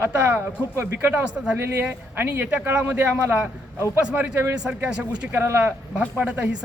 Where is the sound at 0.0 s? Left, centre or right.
Right.